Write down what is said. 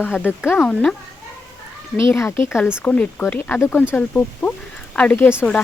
ಅದಕ್ಕೆ ಅವನ್ನ ನೀರು ಹಾಕಿ ಕಲಸ್ಕೊಂಡು ಇಟ್ಕೊರಿ. ಅದಕ್ಕೊಂದು ಸ್ವಲ್ಪ ಉಪ್ಪು, ಅಡುಗೆ ಸೋಡಾ.